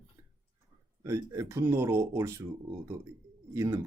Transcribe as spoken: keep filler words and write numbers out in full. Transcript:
분노로 올 수도 있는.